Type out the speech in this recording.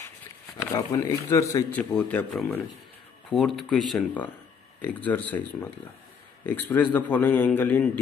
आता आपण एक्झरसाईजचे पाहू त्याप्रमाणे. फोर्थ क्वेश्चन पहा एक्झरसाईजमधला. Express the following angle in.